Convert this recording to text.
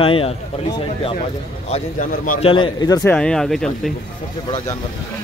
आए यार। परली साइड पे आप आ जाए, जानवर मार। चले इधर से आए, आगे चलते हैं। सबसे बड़ा जानवर।